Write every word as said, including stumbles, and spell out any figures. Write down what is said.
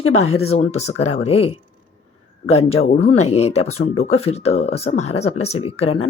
की बाहेर जाऊन तसं करावं रे, गांजा ओढू नये, त्यापासून डोकं फिरतं, असं महाराज आपल्या सेवेकऱ्यांना.